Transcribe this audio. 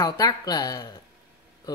Thao tác là.